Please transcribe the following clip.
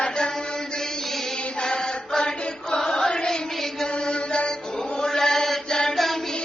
கடந்து ஈன படுகோழை மிகுந்த கூழ ஜடமி.